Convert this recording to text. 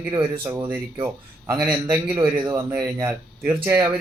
ഒരു സഹോദരിക്കോ അങ്ങനെ എന്തെങ്കിലും ഒരു ഇത് വന്നു കഴിഞ്ഞാൽ തീർച്ചയായും അവർ.